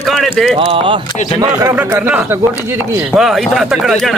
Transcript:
کانے تے۔ ہاں۔ دماغ خراب نہ کرنا۔ تو گوٹی جیت گئی ہے۔ ہاں، اتنا تکڑا جانا۔